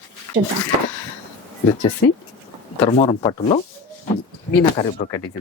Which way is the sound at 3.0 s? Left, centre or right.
Centre.